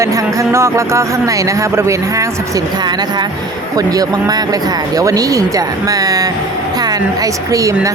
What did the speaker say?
ทั้งข้างนอกแล้วก็ข้างในนะคะ บริเวณห้างสรรพสินค้านะคะ คนเยอะมากๆเลยค่ะ เดี๋ยววันนี้หญิงจะมา ทานไอศครีมนะ